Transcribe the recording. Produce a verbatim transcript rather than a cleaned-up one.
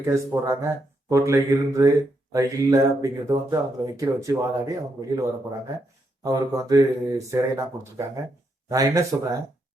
Case போடுறாங்க. கோர்ட்ல இருந்து அது இல்லை அப்படிங்கிறத வந்து அவங்கள வைக்கிற வச்சு வாதாடி அவங்க வெளியில வர போறாங்க. அவருக்கு வந்து சிறையெல்லாம் கொடுத்துருக்காங்க. நான் என்ன சொல்றேன்?